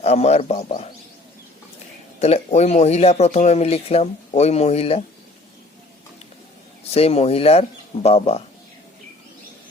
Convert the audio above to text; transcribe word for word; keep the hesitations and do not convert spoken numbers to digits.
আমার বাবা। তাহলে ওই মহিলা প্রথমে আমি লিখলাম, ওই মহিলা, সেই মহিলার বাবা।